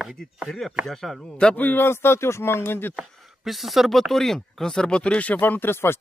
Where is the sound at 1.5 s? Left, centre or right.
Left.